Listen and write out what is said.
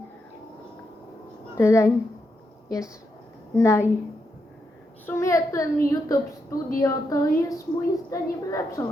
Ten jest W sumie ten YouTube Studio to jest moim zdaniem lepszą.